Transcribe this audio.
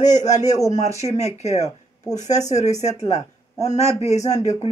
Allez au marché, mes cœurs, pour faire cette recette-là. On a besoin de.